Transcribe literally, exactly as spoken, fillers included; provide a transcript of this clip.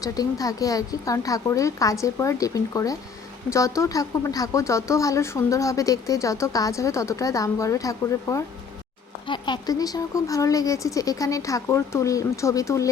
Starting থাকে আর কি, কারণ ঠাকুরের কাজের পর ডিপেন্ড করে। যত ঠাকুর ঠাকুর যত ভালো সুন্দর হবে দেখতে, যত কাজ হবে ততটা দাম বাড়বে ঠাকুরের পর। আর একটা জিনিস আমার খুব ভালো লেগেছে যে এখানে ঠাকুর তুল ছবি তুললে।